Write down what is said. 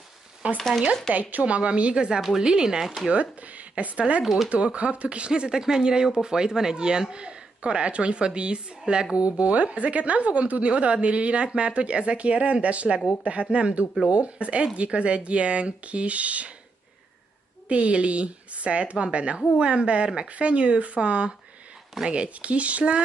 Aztán jött egy csomag, ami igazából Lilinek jött, ezt a Legótól kaptuk, és nézzétek, mennyire jó pofa, itt van egy ilyen karácsonyfa dísz Legóból. Ezeket nem fogom tudni odaadni Lilinek, mert hogy ezek ilyen rendes Legók, tehát nem dupló. Az egyik az egy ilyen kis téli szett, van benne hóember, meg fenyőfa, meg egy kislány.